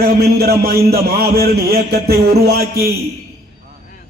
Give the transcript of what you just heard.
என்கிற இந்த மாபெரும் இயக்கத்தை உருவாக்கி.